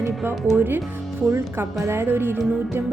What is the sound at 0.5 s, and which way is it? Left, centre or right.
A woman's voice, right.